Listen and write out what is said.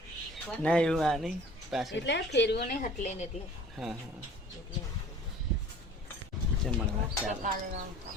ના, એવું આ નહીં પાછળ. એટલે ફેરવો નહીં હટલે ને એટલે. હા, જમણવાર ચાલે.